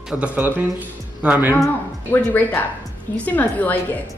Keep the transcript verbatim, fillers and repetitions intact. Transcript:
Of the Philippines? You know what I mean? I don't know. What'd you rate that? You seem like you like it.